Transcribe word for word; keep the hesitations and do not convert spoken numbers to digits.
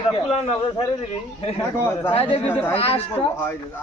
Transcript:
তাই দেখবি যে পাঁচটা।